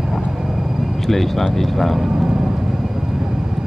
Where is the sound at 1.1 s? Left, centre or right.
Centre.